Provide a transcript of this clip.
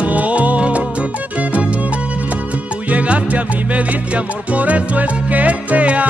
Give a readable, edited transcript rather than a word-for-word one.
Tú llegaste a mí, me diste amor, por eso es que te amo.